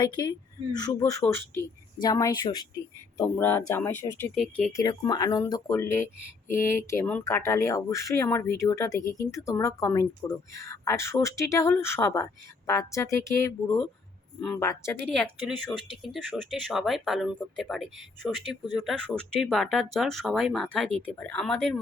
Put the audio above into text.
সবাইকে শুভ ষষ্ঠী, জামাই ষষ্ঠী। তোমরা জামাই ষষ্ঠীতে কে কীরকম আনন্দ করলে, কেমন কাটালে, অবশ্যই আমার ভিডিওটা দেখে কিন্তু তোমরা কমেন্ট করো। আর ষষ্ঠীটা হলো সবার, বাচ্চা থেকে বুড়ো, বাচ্চাদেরই অ্যাকচুয়ালি ষষ্ঠী, কিন্তু ষষ্ঠী সবাই পালন করতে পারে। ষষ্ঠী পুজোটা, ষষ্ঠীর বাটার জল সবাই মাথায় দিতে পারে। আমাদের।